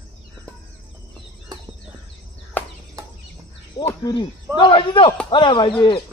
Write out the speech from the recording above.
ओ तेरी। दो भाई जी, दो। अरे भाई जी।